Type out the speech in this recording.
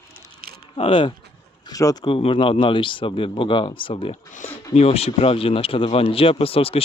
Ale w środku można odnaleźć sobie Boga w sobie. Miłości, prawdzie, naśladowanie. Dzieje apostolskie.